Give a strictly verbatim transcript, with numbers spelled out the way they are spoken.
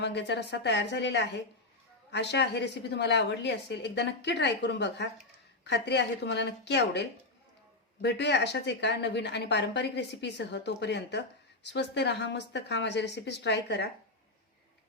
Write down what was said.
वांग्याचा रस्सा तयार झालेला आहे. आशा आहे रेसिपी तुम्हाला आवडली असेल. एकदा नक्की ट्राय करून बघा, खात्री आहे तुम्हाला नक्की आवडेल. भेटूया अशाच एका नवीन आणि पारंपरिक रेसिपीसह. तोपर्यंत स्वस्त रहा, मस्त खा, माझ्या रेसिपीज ट्राय करा.